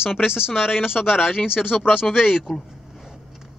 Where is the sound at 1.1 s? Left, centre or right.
Left.